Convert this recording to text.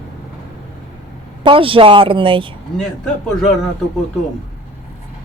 Пожарний. Не, та пожарна то потом.